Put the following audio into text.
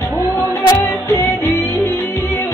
Pour me séduire.